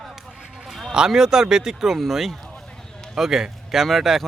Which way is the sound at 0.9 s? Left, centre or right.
Centre.